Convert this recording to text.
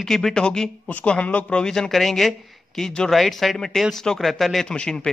की बिट होगी उसको हम लोग प्रोविजन करेंगे कि जो राइट साइड में टेल स्टॉक रहता है लेथ मशीन पे।